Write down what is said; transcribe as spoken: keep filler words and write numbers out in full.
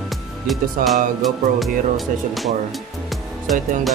Dito sa GoPro Hero Session four. So ito yung